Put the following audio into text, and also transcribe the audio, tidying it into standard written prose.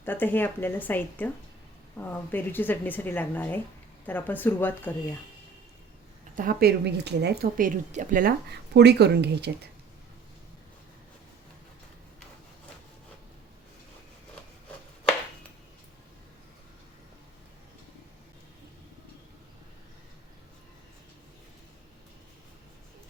तर आता हे आपल्याला साहित्य पेरूची चटणीसाठी लागणार आहे. तर आपण सुरुवात करूया. आता हा पेरू मी घेतलेला आहे, तो पेरू आपल्याला फोडी करून घ्यायचे आहेत.